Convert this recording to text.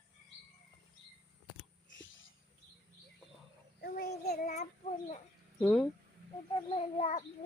হুম।